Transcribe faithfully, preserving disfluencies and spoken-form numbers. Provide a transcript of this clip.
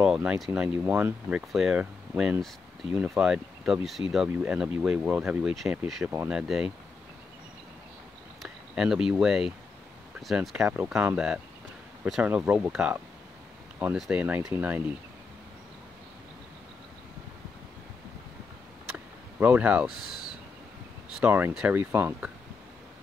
nineteen ninety-one, Ric Flair wins the Unified W C W N W A World Heavyweight Championship on that day. N W A presents Capital Combat, Return of RoboCop on this day in nineteen ninety. Roadhouse, starring Terry Funk.